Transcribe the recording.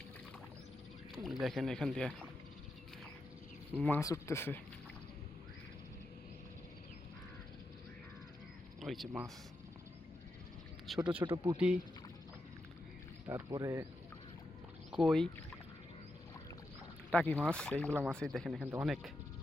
দেখেন এখান দিয়ে মাছ উঠতেছে, ওই যে মাছ, ছোট ছোট পুঁটি, তারপরে কই, টাকি মাছ, এইগুলা মাছই দেখেন এখান থেকে অনেক।